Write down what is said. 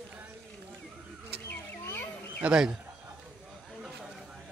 यता आइज।